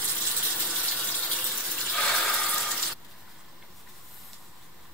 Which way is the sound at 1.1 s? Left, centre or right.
Centre.